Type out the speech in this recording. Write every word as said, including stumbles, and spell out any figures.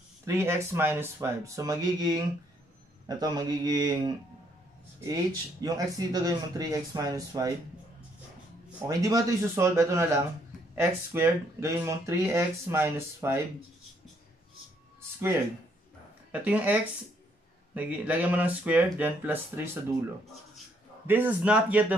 three x minus five. So, magiging, ito, magiging h. Yung x dito, gawin mo three x minus five. Okay, hindi mo ito isusolve. Ito na lang. X squared, gawin mo three x minus five squared. Ito yung x, lagyan mo ng squared, then plus three sa dulo. This is not yet the